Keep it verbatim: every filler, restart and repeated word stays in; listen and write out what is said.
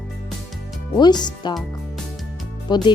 Ось так. Подивіться.